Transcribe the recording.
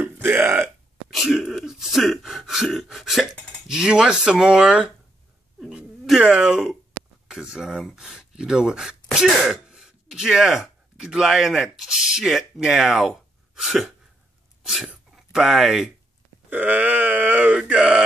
That. You want some more? No. 'Cause I'm, you know what? Yeah, lie in that shit now. Bye. Oh, God.